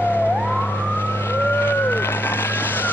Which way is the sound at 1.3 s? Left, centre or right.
Left.